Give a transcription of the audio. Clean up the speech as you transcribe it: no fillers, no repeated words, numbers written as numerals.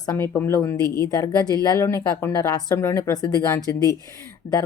సమీపంలో ఉంది. ఈ దర్గా జిల్లాలోనే కాకుండా రాష్ట్రంలోనే ప్రసిద్ధిగాంచింది.